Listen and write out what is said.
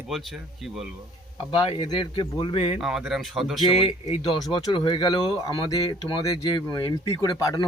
বলছে, কি বলবো? আবার এদেরকে বলবেন আমাদের এখন সদস্য যে এই 10 বছর হয়ে গেল আমাদের তোমাদের যে এমপি করে পাঠানো।